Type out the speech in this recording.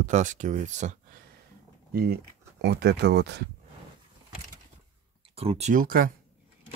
Вытаскивается. И вот эта вот крутилка.